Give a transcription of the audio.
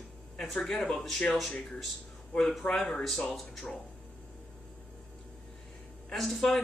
And forget about the shale shakers or the primary solids control. As defined